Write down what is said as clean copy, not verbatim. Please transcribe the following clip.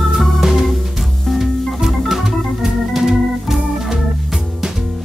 (no speech)